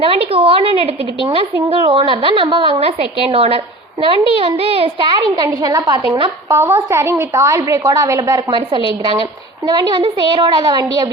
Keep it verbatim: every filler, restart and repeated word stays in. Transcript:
இந்த வண்டிக்கு ஓனர்னு எடுத்துக்கிட்டிங்கன்னா சிங்கிள் ஓனர் தான். நம்ம வாங்கினா செகண்ட் ஓனர். இந்த வண்டி வந்து ஸ்டேரிங் கண்டிஷன்லாம் பார்த்தீங்கன்னா power steering with oil பிரேக்கோட அவைலபிளாக இருக்க மாதிரி சொல்லியிருக்கிறாங்க. இந்த வண்டி வந்து சேரோடாத வண்டி.